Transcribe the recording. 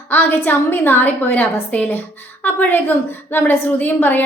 ആകെ ചമ്മി നാറിപ്പോയൊരവസ്ഥയിൽ. അപ്പോഴേക്കും നമ്മുടെ ശ്രുതിയും.